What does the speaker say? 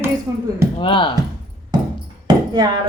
తీసుకుంటుంది.